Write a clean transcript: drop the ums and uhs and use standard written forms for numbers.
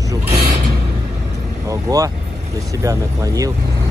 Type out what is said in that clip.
Ого, на себя наклонил.